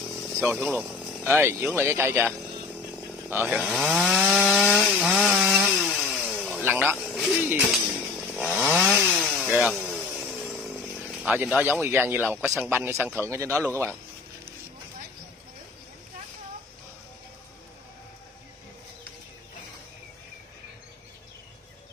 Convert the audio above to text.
Xô xuống luôn. Ê, dướng lại cái cây kìa. Rồi. Lăn đó. Ghê không? Ở trên đó giống y gan như là một cái sân banh hay sân thượng ở trên đó luôn các bạn.